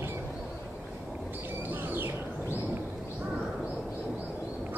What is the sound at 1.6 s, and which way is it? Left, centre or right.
Bird, right.